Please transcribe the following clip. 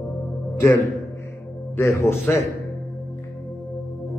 De José.